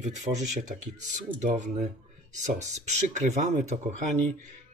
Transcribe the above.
Wytworzy się taki cudowny sos. Przykrywamy to, kochani.